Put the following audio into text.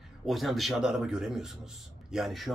O yüzden dışarıda araba göremiyorsunuz. Yani şu